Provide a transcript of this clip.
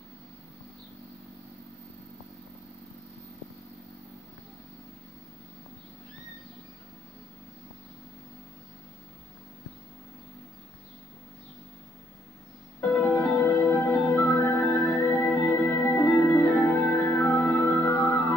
(no speech)